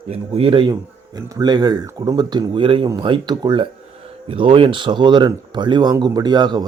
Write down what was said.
என் உயிரையும் என் பிள்ளைகள் குடும்பத்தின் உயிரையும் மாய்த்து கொள்ள இதோ என் சகோதரன் பழி வாங்கும்படியாக.